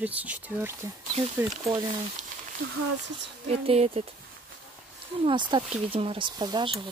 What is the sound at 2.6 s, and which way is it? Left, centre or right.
Speech, right.